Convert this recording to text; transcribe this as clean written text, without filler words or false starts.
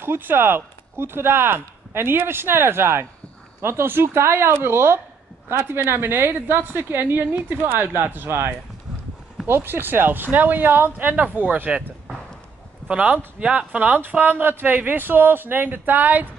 Goed zo. Goed gedaan. En hier weer sneller zijn. Want dan zoekt hij jou weer op. Gaat hij weer naar beneden. Dat stukje en hier niet te veel uit laten zwaaien. Op zichzelf. Snel in je hand en daarvoor zetten. Van hand, ja, van hand veranderen. Twee wissels. Neem de tijd.